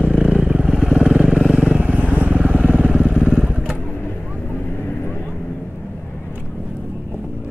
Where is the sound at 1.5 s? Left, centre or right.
Centre.